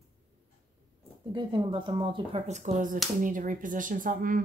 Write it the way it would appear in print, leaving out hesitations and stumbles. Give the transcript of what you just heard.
The good thing about the multi-purpose glue is if you need to reposition something,